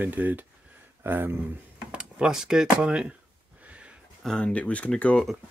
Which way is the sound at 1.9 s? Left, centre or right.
Centre.